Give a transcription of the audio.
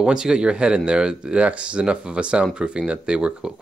But once you get your head in there, it acts as enough of a soundproofing that they work